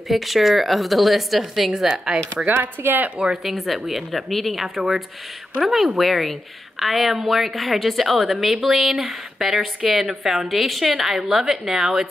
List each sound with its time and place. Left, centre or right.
0.1 s a woman's voice: centre
2.3 s speech: right
3.4 s a woman's voice: centre
4.6 s a woman's voice: centre